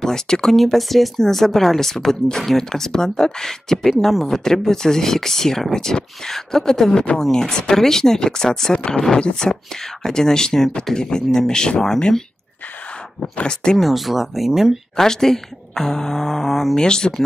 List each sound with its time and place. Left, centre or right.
0.0 s speech: centre
0.6 s speech: centre
9.4 s speech: left
13.4 s speech: left
13.7 s speech: centre
15.0 s speech: centre
16.7 s speech: centre